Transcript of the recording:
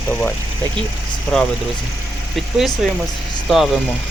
Такі справи, друзі. Підписуємось, ставимо.